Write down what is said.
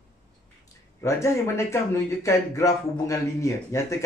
Rajah yang manakah menunjukkan graf hubungan linear? Nyatakan.